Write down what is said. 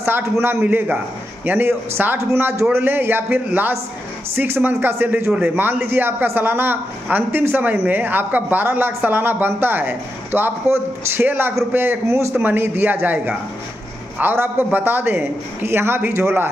60 गुना मिलेगा, यानी 60 गुना जोड़ लें या फिर लास्ट 6 मंथ का सैलरी जोड़ लें। मान लीजिए आपका सालाना अंतिम समय में आपका 12 लाख सालाना बनता है तो आपको 6 लाख रुपए एक मुश्त मनी दिया जाएगा। और आपको बता दें कि यहाँ भी झोला।